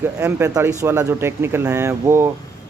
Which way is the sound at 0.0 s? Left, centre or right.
Centre.